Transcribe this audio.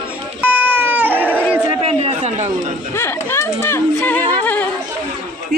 ജീൻസിന്റെ pant രസം ഉണ്ടാവുമോ?